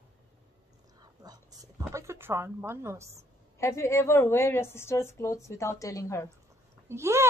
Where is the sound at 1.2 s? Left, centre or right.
Centre.